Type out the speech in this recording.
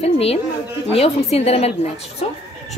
فنين 150 درهم البنات. شفتوا؟